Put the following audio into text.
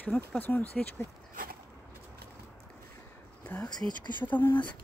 Ну-ка посмотрим с речкой. Так, с речкой что там у нас?